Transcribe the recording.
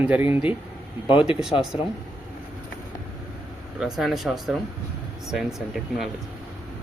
జరిగింది. భౌతిక శాస్త్రం, రసాయన శాస్త్రం, science and technology.